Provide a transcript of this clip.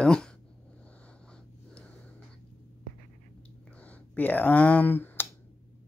But yeah.